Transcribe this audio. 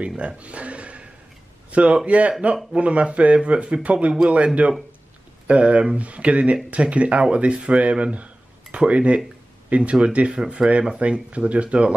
There. So yeah, not one of my favourites. We probably will end up taking it out of this frame and putting it into a different frame, I think, because I just don't